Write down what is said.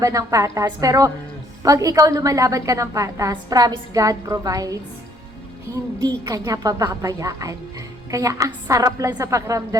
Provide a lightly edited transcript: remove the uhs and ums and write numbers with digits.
Ng patas. Pero pag ikaw lumalaban ka ng patas, promise, God provides. Hindi ka niya pababayaan. Kaya ang sarap lang sa pakiramdam.